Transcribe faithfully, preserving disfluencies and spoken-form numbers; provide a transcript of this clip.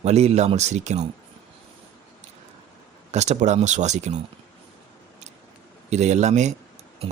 வலி இல்லாமல் சிரிக்கணும், கஷ்டப்படாமல் சுவாசிக்கணும். இதை எல்லாமே.